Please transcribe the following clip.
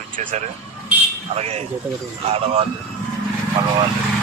చేశారు. అలాగే ఆడవాళ్ళు, మగవాళ్ళు.